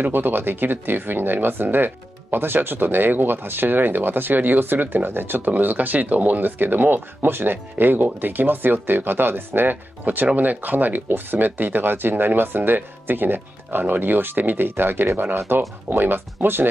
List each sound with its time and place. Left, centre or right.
0.0 s speech: right
5.5 s speech: right